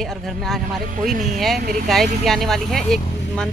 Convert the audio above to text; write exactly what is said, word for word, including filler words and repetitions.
और घर में आज हमारे कोई नहीं है। मेरी गाय भी, भी आने वाली है एक मंथ।